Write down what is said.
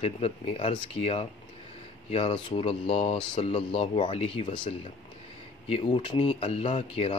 खिदमत में अर्ज़ किया, या रसूल अल्लाह सल्लल्लाहु अलैहि वसल्लम, ये ऊँटनी अल्लाह के।